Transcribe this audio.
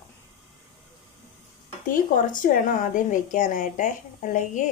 തീ കുറച്ച് വേണം ആദ്യം വെക്കാനായിട്ട്, അല്ലെങ്കിൽ.